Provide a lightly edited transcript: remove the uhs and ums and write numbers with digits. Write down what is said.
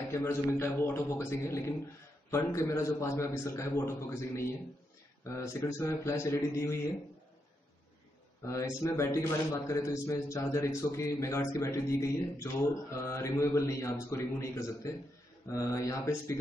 Camera जो मिलता है वो ऑटो फोकसिंग है, लेकिन फ्रंट कैमरा जो 5 मेगापिक्सल का है वो ऑटो फोकसिंग नहीं है। सेकंड इसमें फ्लैश LED दी हुई है। इसमें बैटरी के बारे में बात करें तो इसमें 4100 की मेगाहर्ट्ज़ की बैटरी दी गई है जो रिमूवेबल नहीं है, आप इसको रिमूव नहीं कर सकते। यहाँ पे स्पीकर।